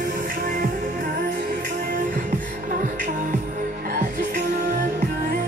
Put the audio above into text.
I just wanna look good.